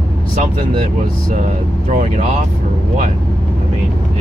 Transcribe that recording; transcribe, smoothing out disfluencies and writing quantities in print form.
Something that was throwing it off or what. I mean,